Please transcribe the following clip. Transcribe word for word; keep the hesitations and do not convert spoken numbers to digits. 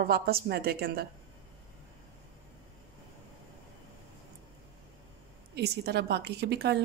और वापस मैदे के अंदर। इसी तरह बाकी के भी कर।